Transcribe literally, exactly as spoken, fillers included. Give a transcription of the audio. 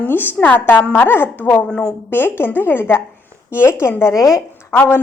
ನಿಷ್ಣಾತ ಮರ ಹತ್ತುವವನು ಬೇಕೆಂದು ಹೇಳಿದ. ಏಕೆಂದರೆ ಅವನು.